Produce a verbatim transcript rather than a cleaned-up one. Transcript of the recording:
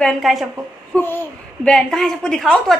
बहन कहाँ है सबको? बहन कहाँ है सबको दिखाओ तो।